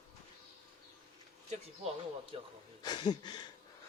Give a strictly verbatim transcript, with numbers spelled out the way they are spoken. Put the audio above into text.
จักสิพ่อเมื่อว่าเกี่ยวของนี่